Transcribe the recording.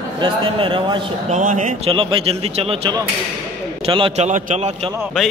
रास्ते में रवां दवा है। चलो भाई जल्दी चलो चलो चलो चलो चलो चलो भाई।